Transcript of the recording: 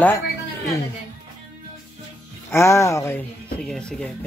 Ah, okay. Sige, sige.